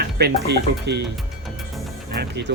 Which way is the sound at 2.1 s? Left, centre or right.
Right.